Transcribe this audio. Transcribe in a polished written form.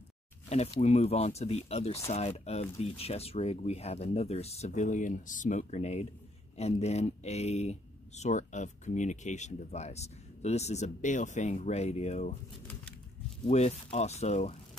And if we move on to the other side of the chest rig, we have another civilian smoke grenade and then a sort of communication device. So this is a Baofeng radio with also